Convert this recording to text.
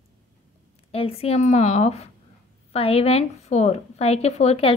LCM of 5 and 4. 5కి 4కి.